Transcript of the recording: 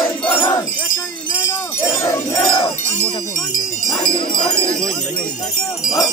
एकै मेडो।